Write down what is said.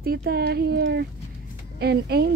Tita here and Angel.